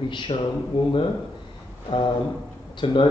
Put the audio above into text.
Sean Woolnough. To note